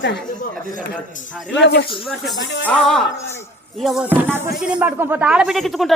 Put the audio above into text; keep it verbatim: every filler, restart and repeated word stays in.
ఇక పోతా, నా కుర్చీ నేను పట్టుకొని పోతా, ఆడబిడ్డకి ఇచ్చుకుంటా.